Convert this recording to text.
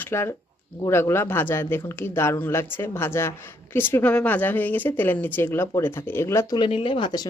মশলার গুঁড়াগুলা ভাজা, দেখুন কি দারুণ লাগছে, ভাজা ক্রিস্পিভাবে ভাজা হয়ে গেছে, তেলের নিচে এগুলো পড়ে থাকে। এগুলা তুলে নিলে ভাতের সঙ্গে।